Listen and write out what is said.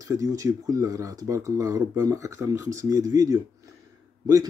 في اليوتيوب كلها، راه تبارك الله ربما أكثر من 500 فيديو. بغيت.